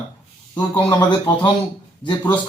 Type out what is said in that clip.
খুব কম আমাদের প্রথম যে পুরস্কার।